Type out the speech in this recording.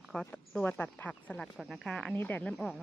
ขอตัวตัดผักสลัดก่อนนะคะ อันนี้แดดเริ่มออก